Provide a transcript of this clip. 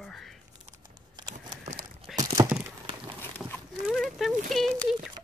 I want some candy.